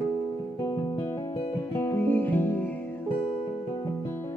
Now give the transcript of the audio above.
We heal.